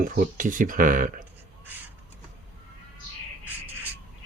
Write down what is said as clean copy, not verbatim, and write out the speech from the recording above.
พุธที่ 15